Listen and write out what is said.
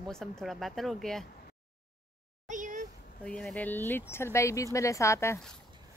मौसम थोड़ा बेहतर हो गया है। तो ये मेरे लिटिल बेबीज मेरे साथ हैं।